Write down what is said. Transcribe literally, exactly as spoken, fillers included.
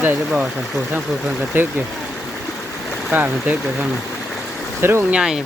ได้หรือบ่สันผู้ทั้งผู้เพิ่นก็ตึกอยู่ ป้าเพิ่นตึกอยู่ทางนั้น สะดุ้งใหญ่